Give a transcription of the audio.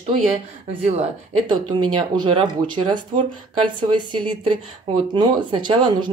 Что я взяла? Это вот у меня уже рабочий раствор кальциевой селитры. Вот, но сначала нужно